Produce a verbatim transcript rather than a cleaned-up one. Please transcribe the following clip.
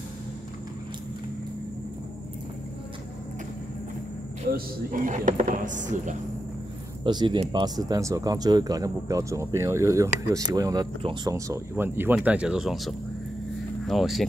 二十一点八四吧，二十一点八四单手，刚刚最后一个好像不标准，我变又又又又习惯用到双双手，一换一换单脚就双手。然后我先。